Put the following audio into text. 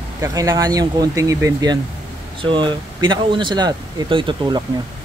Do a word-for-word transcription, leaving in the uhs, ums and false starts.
Kakailangan yung konting i-bend yan. So, pinakauna sa lahat, ito itutulak nyo.